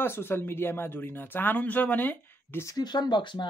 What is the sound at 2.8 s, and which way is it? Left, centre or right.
Speech, left.